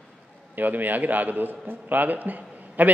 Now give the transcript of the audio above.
ඒ වගේම එයාගේ රාග දෝෂ රාග නැහැ. හැබැයි.